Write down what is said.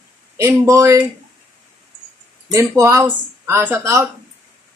Imboy Limpo House, shout out.